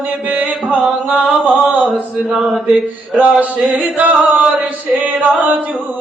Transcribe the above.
ভাঙা মসনদে রাশেদার সেরাজু।